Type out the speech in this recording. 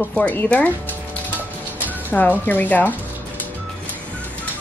Before either. So here we go.